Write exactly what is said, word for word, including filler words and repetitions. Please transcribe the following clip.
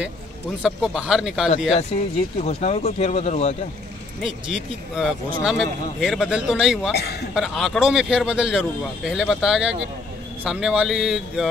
उन सबको बाहर निकाल दिया। प्रत्याशी जीत की घोषणा में कोई फेरबदल हुआ क्या? नहीं, जीत की घोषणा में फेरबदल तो नहीं हुआ, पर आंकड़ों में फेरबदल जरूर हुआ। पहले बताया गया कि सामने वाली।